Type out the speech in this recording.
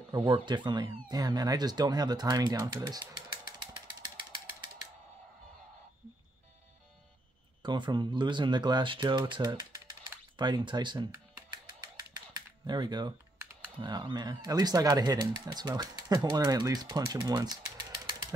Or work differently. Damn, man, I just don't have the timing down for this. Going from losing the Glass Joe to fighting Tyson. There we go. Oh, man. At least I got a hit in. That's what I wanted to at least punch him once.